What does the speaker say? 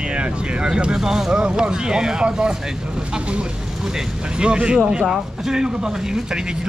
要不要包？我包一包了。啊，几份？几块？四红烧。啊，这个那个包12。